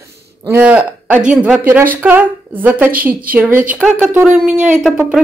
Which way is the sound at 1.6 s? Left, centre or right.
Right.